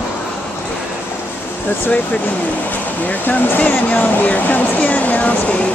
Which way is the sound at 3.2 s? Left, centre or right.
Left.